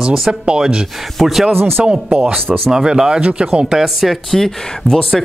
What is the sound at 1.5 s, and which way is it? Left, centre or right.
Speech, right.